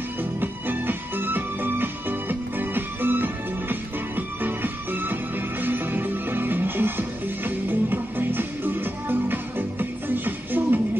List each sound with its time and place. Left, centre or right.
0.2 s music: right